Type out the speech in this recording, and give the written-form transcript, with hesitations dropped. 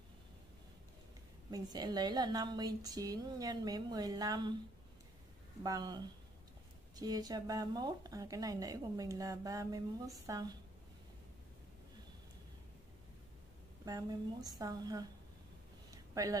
Mình sẽ lấy là 59 nhân với 15 bằng chia cho 31. Cái này nãy của mình là 31 cm. 31 cm ha. Vậy là